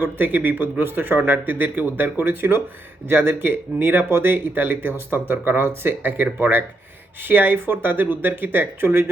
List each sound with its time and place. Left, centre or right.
0.0 s speech: right